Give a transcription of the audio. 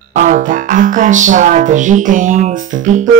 All the Akasha, the readings, the people.